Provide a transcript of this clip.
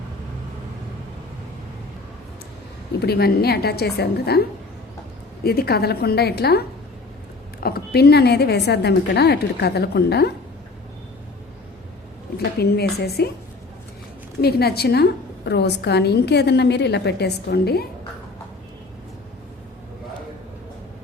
ఇప్పుడు ఇవన్నీ అటాచ్ చేసాం కదా, ఇది కదలకుండా ఇట్లా ఒక పిన్ అనేది వేసేద్దాం ఇక్కడ, అటు ఇటు కదలకుండా ఇట్లా పిన్ వేసేసి మీకు నచ్చిన రోజ్ కానీ ఇంకేదన్నా మీరు ఇలా పెట్టేసుకోండి.